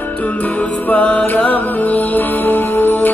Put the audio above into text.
Tulus padamu.